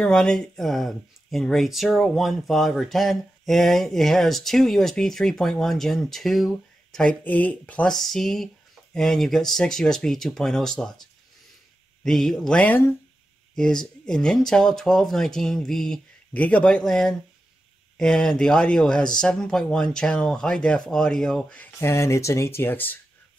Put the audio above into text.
Run it in RAID 0, 1, 5, or 10. And it has two USB 3.1 Gen 2 Type A plus C, and you've got six USB 2.0 slots. The LAN is an Intel 1219V Gigabyte LAN, and the audio has a 7.1 channel high def audio, and it's an ATX.